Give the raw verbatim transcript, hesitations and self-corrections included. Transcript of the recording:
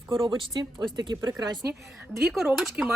В коробочці, ось такі прекрасні. Дві коробочки.